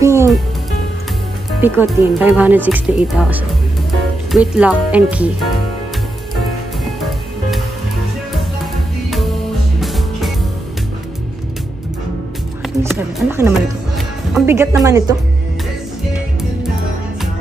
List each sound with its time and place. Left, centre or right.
0.0 s music: centre
1.6 s speech: centre
9.8 s music: centre
12.9 s speech: centre